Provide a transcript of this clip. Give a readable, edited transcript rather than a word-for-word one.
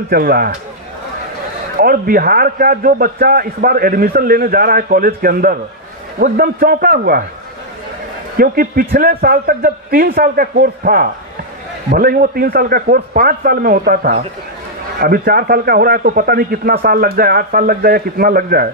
चल रहा है और बिहार का जो बच्चा इस बार एडमिशन लेने जा रहा है कॉलेज के अंदर, वो एकदम चौंका हुआ है, क्योंकि पिछले साल तक जब 3 साल का कोर्स था, भले ही वो 3 साल का कोर्स 5 साल में होता था, अभी 4 साल का हो रहा है तो पता नहीं कितना साल लग जाए, 8 साल लग जाए या कितना लग जाए।